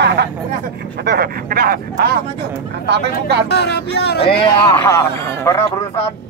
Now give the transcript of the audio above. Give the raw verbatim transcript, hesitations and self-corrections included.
Betul. Kenapa? Ah, tapi bukan. Iya, pernah berurusan.